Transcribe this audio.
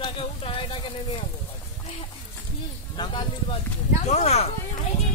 চল না।